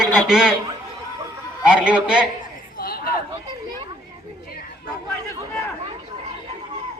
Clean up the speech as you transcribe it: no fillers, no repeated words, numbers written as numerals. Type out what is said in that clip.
जाते, हारली होते.